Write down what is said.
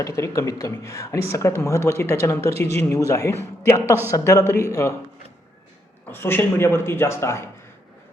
तरी कमीत कमी. आणि सगळ्यात महत्त्वाची त्याच्यानंतरची जी न्यूज आहे ती आत्ता सध्याला तरी सोशल मीडियावरती जास्त आहे.